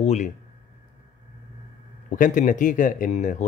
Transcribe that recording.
وكانت النتيجة إن.